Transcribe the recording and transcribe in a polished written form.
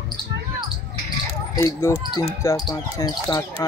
1, 2, 3, 4, 5, 6, 7, 8।